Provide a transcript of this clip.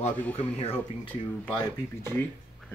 A lot of people come in here hoping to buy a PPG.